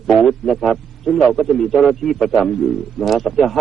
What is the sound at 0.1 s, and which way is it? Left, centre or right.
A man's voice, centre.